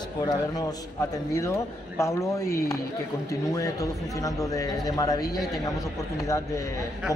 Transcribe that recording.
Por habernos atendido, Pablo, y que continúe todo funcionando de maravilla y tengamos oportunidad de